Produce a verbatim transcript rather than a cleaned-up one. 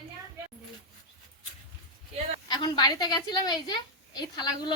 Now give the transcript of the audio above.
এখন বাড়িতে গেছিলাম, এই যে এই থালাগুলো।